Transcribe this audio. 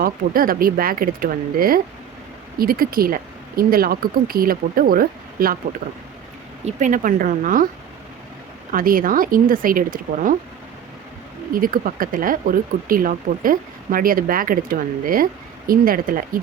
Lock போட்டு அதை அப்படியே பேக் எடுத்துகிட்டு வந்து இதுக்கு கீழே இந்த லாக்குக்கும் கீழே போட்டு ஒரு லாக் போட்டுக்கிறோம். இப்போ என்ன பண்ணுறோன்னா அதே தான் இந்த சைடு எடுத்துகிட்டு போகிறோம். இதுக்கு பக்கத்தில் ஒரு குட்டி லாக் போட்டு மறுபடியும் அதை பேக் எடுத்துகிட்டு வந்து இந்த இடத்துல.